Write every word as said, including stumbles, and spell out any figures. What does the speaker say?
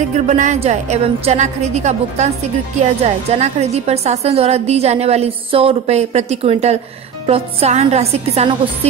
शीघ्र बनाया जाए एवं चना खरीदी का भुगतान शीघ्र किया जाए। चना खरीदी पर शासन द्वारा दी जाने वाली सौ रुपए प्रति क्विंटल प्रोत्साहन राशि किसानों को।